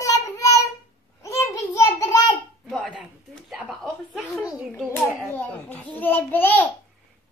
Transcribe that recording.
Boah, da sind aber auch Sachen, die du mir erzählst.